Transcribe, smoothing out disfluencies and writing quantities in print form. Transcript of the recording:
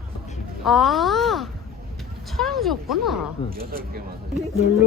아, 촬영지였구나. 응. 8개만. 놀러.